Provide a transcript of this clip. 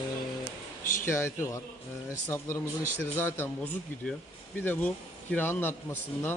Şikayeti var. Esnaflarımızın işleri zaten bozuk gidiyor. Bir de bu kiranın artmasından.